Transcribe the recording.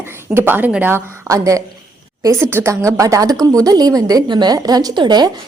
இங்க பாருங்கடா அந்த பேசிட்டு இருக்காங்க. பட் அதுக்கு முதல்ல வந்து நம்ம ரஞ்சித்தோட